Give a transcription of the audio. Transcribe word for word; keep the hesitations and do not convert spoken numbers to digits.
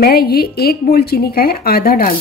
मैं ये एक बोल चीनी का है आधा डाल।